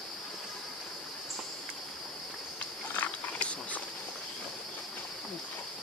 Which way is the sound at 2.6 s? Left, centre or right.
Left.